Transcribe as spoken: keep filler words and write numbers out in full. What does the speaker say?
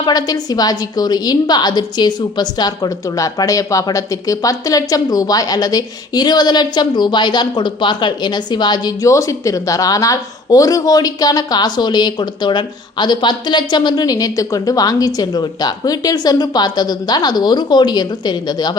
படத்தில் சிவாஜிக்கு ஒரு இன்ப அதிர்ச்சியை சூப்பர் ஸ்டார் கொடுத்துள்ளார். படையப்பா படத்திற்கு பத்து லட்சம் ரூபாய் அல்லது இருபது லட்சம் ரூபாய் தான் கொடுப்பார்கள் என சிவாஜி யோசித்திருந்தார். ஆனால் ஒரு கோடிக்கான காசோலையை கொடுத்தவுடன் அது பத்து லட்சம் என்று நினைத்து கொண்டு வாங்கி சென்று விட்டார். வீட்டில் சென்று பார்த்ததும் தான் அது ஒரு கோடி என்று தெரிந்தது.